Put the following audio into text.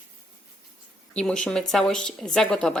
I musimy całość zagotować.